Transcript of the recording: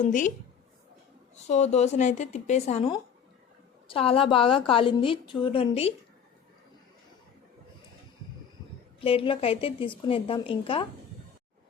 ఉంది. సో దోశనైతే తిప్పేశాను. చాలా బాగా కాలింది చూడండి. ప్లేట్లోకి అయితే తీసుకునేద్దాం ఇంకా.